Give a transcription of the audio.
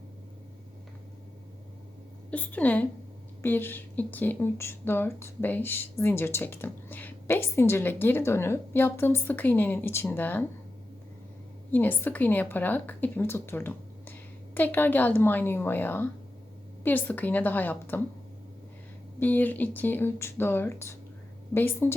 Üstüne 1, 2, 3, 4, 5 zincir çektim. 5 zincirle geri dönüp yaptığım sık iğnenin içinden yine sık iğne yaparak ipimi tutturdum. Tekrar geldim aynı yuvaya. Bir sık iğne daha yaptım. 1, 2, 3, 4, 5 zincir.